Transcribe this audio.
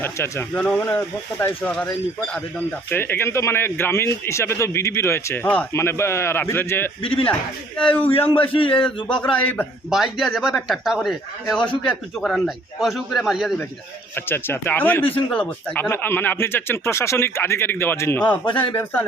আচ্ছা আচ্ছা। জনগণের পক্ষ তাই সরকারের নিকট আবেদন রাখছি। এখানে তো মানে গ্রামীণ হিসাবে তো বিডিপি রয়েছে। হ্যাঁ। মানে রাত্রে যে বিডিবি নাই, এই ইয়াং বয়সী এই যুবকরা এই বাইক দিয়া যেভাবে টাট্টা করে, এই অসুখে কিছু করার নাই, অসুখে মারিয়া দেবে কিনা। আচ্ছা আচ্ছা, তা আপনি এমন বিশৃঙ্খল অবস্থা। মানে আপনি চাচ্ছেন প্রশাসনিক আধিকারিক দেওয়ার জন্য? হ্যাঁ, প্রশাসনিক ব্যবস্থা।